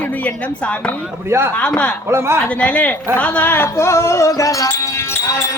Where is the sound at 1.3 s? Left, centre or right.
Right.